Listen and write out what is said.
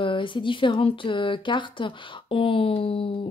Ces différentes cartes ont